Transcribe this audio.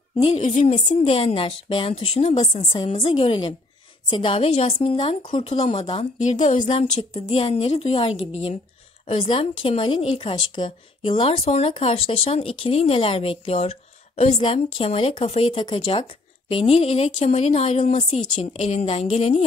Nil üzülmesin diyenler beğen tuşuna basın, sayımızı görelim. Seda ve Jasmine'den kurtulamadan bir de Özlem çıktı diyenleri duyar gibiyim. Özlem Kemal'in ilk aşkı. Yıllar sonra karşılaşan ikiliyi neler bekliyor? Özlem Kemal'e kafayı takacak ve Nil ile Kemal'in ayrılması için elinden geleni